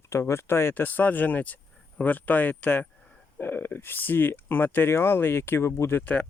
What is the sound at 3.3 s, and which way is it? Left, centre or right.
Speech, left.